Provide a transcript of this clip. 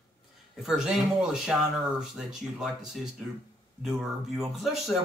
If there's any more of the Shiners that you'd like to see us do a review on, because there's several.